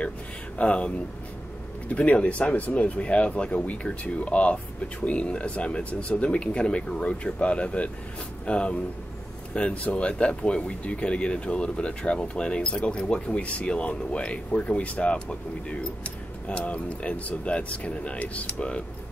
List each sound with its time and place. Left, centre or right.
0.6 s speech: left